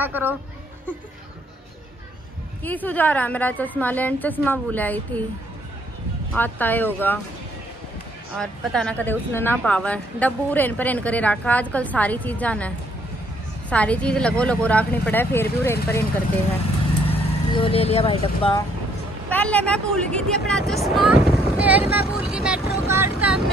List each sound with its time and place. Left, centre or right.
0.0 s speech: centre
2.6 s a woman's voice: centre
6.3 s a woman's voice: centre
8.4 s speech: centre
17.1 s speech: left
19.2 s speech: centre